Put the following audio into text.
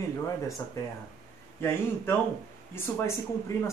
Melhor dessa terra. E aí então, isso vai se cumprir na